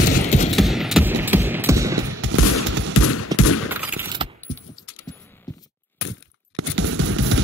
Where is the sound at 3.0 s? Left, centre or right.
Left.